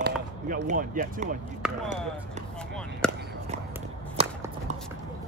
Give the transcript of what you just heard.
We got one. Yeah, 2-1. 1. 1.